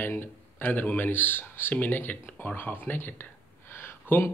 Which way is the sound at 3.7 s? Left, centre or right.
Left.